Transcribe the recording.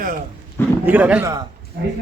इकडं काय?